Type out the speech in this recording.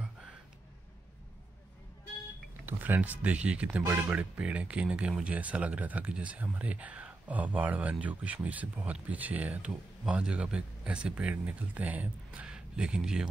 तो फ्रेंड्स देखिए कितने बड़े बड़े पेड़ हैं। कहीं ना कहीं मुझे ऐसा लग रहा था कि जैसे हमारे वाड़वन जो कश्मीर से बहुत पीछे है तो वहाँ जगह पे ऐसे पेड़ निकलते हैं, लेकिन ये।